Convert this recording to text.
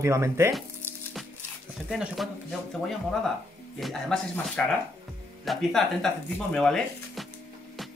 Últimamente. No sé qué, no sé cuánto, cebolla morada. Y además es más cara. La pieza a 30 céntimos me vale.